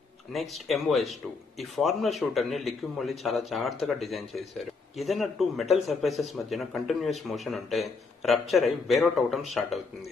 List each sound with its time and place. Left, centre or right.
0.5 s a man's voice: centre